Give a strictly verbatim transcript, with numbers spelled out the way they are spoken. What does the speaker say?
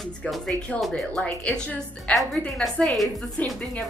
skills, they killed it. Like, it's just everything I say is the same thing every